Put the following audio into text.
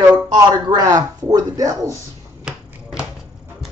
Autograph for the Devils.